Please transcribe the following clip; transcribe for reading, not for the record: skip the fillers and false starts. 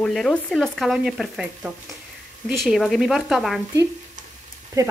Bolle rosse e lo scalogno è perfetto. Dicevo che mi porto avanti.